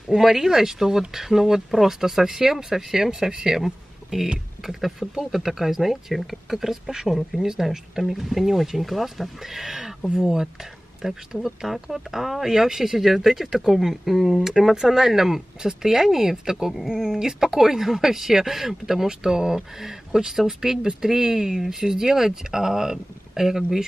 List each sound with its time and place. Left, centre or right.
0.1 s speech: centre
3.6 s a sound: centre
4.6 s speech: centre
6.5 s speech: centre
14.7 s speech: centre